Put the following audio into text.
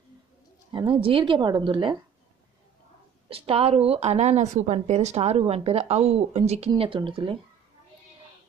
ಯಾನ್ ಜೀರಿಗೆ ಪಾಡೊಂದುಲ್ಲೆ. ಸ್ಟಾರು ಅನಾನಸು ಪನ್ಪೆರ್, ಸ್ಟಾರು ಪನ್ಪೆರ್, ಅವು ಒಂಜಿ ಕಿನ್ಯ ತುಂಡು ತುಲೆ.